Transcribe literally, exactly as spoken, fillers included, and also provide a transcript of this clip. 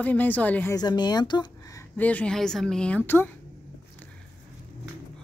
Mas olha o enraizamento, veja o enraizamento.